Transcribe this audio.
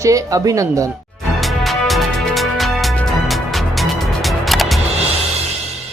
अभिनंदन.